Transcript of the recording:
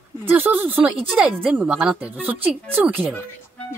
で、そうするとその1台で全部賄ってると、そっちすぐ切れるわけよ。